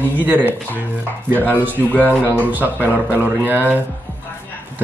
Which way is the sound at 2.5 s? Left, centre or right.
Right.